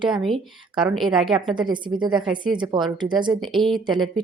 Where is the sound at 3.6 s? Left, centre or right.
Centre.